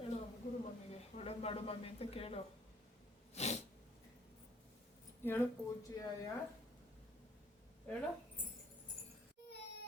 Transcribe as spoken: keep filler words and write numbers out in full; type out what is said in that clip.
ಹೇಳು ಗುರು ಮಮ್ಮಿಗೆ, ಒಳ್ಳೇದು ಮಾಡು ಮಮ್ಮಿ ಅಂತ ಕೇಳು. ಹೇಳು ಪೂಜ್ಯಾಯ ಹೇಳು.